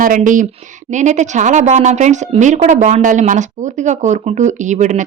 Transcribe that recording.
రండి. నేనైతే చాలా బాగున్నాను ఫ్రెండ్స్. మీరు కూడా బాగుండాలని మనస్ఫూర్తిగా కోరుకుంటూ ఈ వీడియోని.